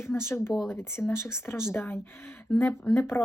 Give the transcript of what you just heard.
Наших болей, від всіх наших страждань, не.